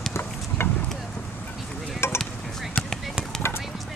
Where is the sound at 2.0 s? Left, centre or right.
Left.